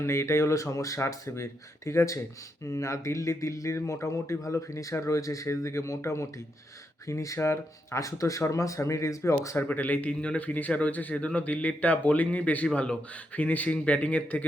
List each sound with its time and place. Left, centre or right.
0.0 s speech: left
7.3 s speech: left
9.6 s speech: left